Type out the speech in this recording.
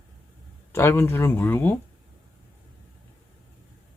짧은 줄을 물고.